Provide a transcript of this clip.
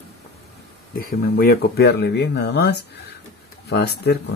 Déjenme, voy a copiarle bien nada más. Faster con